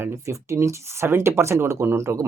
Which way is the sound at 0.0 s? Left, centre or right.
Right.